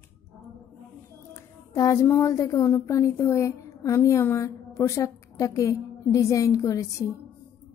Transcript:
তাজমহল থেকে অনুপ্রাণিত হয়ে আমি আমার পোশাকটাকে ডিজাইন করেছি।